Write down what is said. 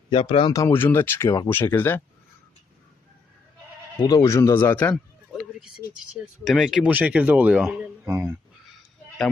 Yaprağın tam ucunda çıkıyor bak bu şekilde. Bu da ucunda zaten. Öbür ikisinin çiçeği sonra. Demek ki bu şekilde oluyor. Hı.